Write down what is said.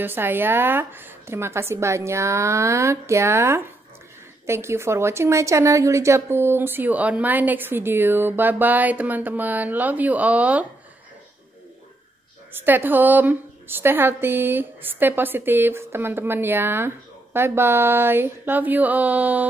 Saya. Terima kasih banyak ya. Thank you for watching my channel Yuli Japung. See you on my next video. Bye bye teman-teman. Love you all. Stay at home, stay healthy, stay positive teman-teman ya. Bye bye. Love you all.